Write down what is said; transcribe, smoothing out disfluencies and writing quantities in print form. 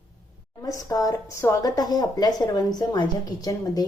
नमस्कार, स्वागत आहे आपल्या सर्वांचं माझ्या किचनमध्ये.